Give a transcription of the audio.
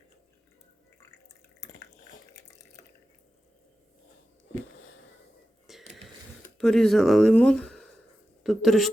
Порізала лимон. Тут три.